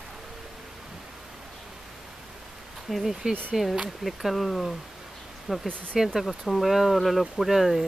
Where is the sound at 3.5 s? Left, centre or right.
Centre.